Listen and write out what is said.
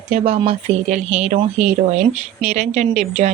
Satyabhama serial hero heroine Niranjan Debjani.